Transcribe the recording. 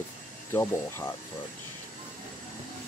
Double hot fudge.